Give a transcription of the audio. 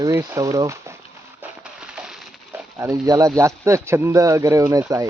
प्रवेश सौरव आणि ज्याला जास्त छंद गरवण्याचा आहे.